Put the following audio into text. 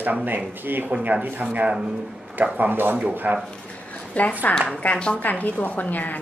ตำแหน่งที่คนงานที่ทำงานกับความร้อนอยู่ครับ และ 3 การป้องกันที่ตัวคนงาน